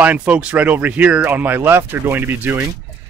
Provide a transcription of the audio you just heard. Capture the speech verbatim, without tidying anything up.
Fine folks right over here on my left are going to be doing.